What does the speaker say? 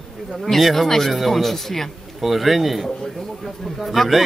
Не Нет, что значит в том числе? Положении является.